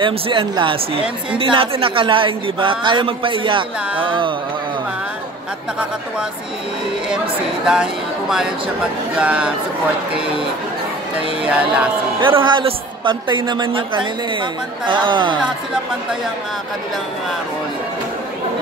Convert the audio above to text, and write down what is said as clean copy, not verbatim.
MC and Lassy. MC and Hindi natin Lassy. akalain, di ba? Kaya magpaiyak. Nila, Oo. Diba? At nakakatuwa si MC dahil pumayag siya mag-support kay Lassy. Pero halos pantay naman yung kanila eh. Pantay, diba, pantay. Oo. Actually, lahat sila pantay ang kanilang role.